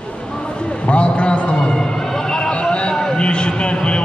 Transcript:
Балл красному. Не считать болевой.